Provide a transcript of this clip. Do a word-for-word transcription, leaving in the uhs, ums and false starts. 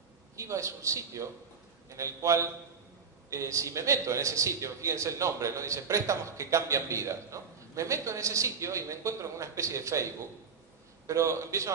Kiva es un sitio en el cual, eh, si me meto en ese sitio, fíjense el nombre, ¿no? Dice préstamos que cambian vidas, ¿no? Me meto en ese sitio y me encuentro en una especie de Facebook, pero empiezo.